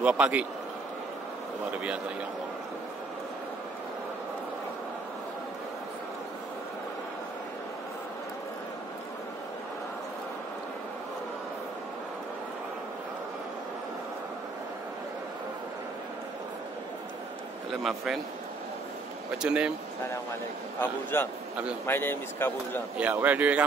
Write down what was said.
2 pagi. Luar biasa ya Allah. Hello my friend. What's your name? Assalamualaikum. Kabuljan. My name is Kabuljan. Yeah, where do you come